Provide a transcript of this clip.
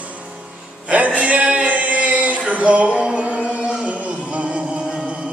And the anchor holds.